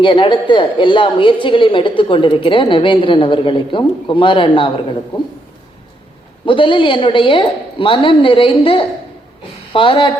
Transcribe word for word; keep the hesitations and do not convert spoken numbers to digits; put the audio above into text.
இங்கே நடத்த எல்லா முயற்சிகளையும் எடுத்துக்கொண்டிருக்கிற நவேந்திரன் அவர்களுக்கும் குமார் அண்ணா அவர்களுக்கும் முதலில் என்னுடைய மனம் நிறைந்த பாராட்டு.